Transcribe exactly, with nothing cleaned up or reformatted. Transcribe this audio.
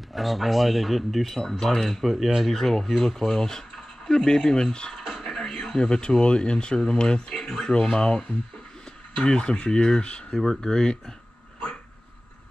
I don't know why they didn't do something better, but yeah, these little helicoils, little baby ones. You have a tool that you insert them with, drill them out, and I've used them for years. They work great.